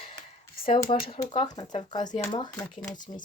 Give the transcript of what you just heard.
Все у ваших руках, на це вказує маг на кінець місяця.